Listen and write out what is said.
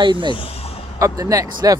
Me up the next level.